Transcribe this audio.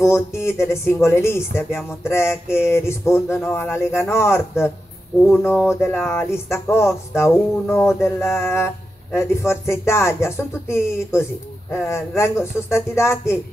Voti delle singole liste, abbiamo tre che rispondono alla Lega Nord, uno della lista Costa, uno di Forza Italia, sono tutti così. Sono stati dati.